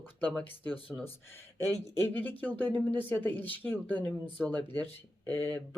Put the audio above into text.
Kutlamak istiyorsunuz. Evlilik yıl dönümünüz ya da ilişki yıl dönümünüz olabilir.